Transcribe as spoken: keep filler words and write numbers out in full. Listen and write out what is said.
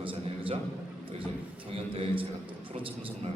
거잖아요, 그죠? 또 이제 경연대회 제가 또 프로 참석을.